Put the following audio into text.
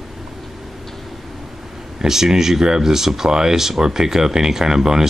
As soon as you grab the supplies or pick up any kind of bonus